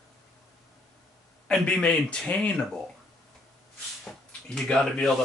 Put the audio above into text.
And be maintainable. You got to be able to